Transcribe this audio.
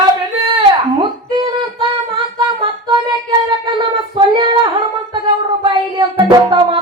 ಮುತ್ತಿನಂತ ಮಾತ ಮತ್ತೊಮ್ಮೆ ಕೇಳ್ಬೇಕ ನಮ್ಮ ಸೊನ್ಯಾಳ ಹನುಮಂತ ಗೌಡರ ಬಾಯಿಲಿ ಅಂತಕ್ಕಂಥ.